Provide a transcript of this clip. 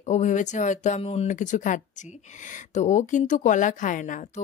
ও ভেবেছে হয়তো আমি অন্য কিছু খাচ্ছি, তো ও কিন্তু কলা খায় না। তো।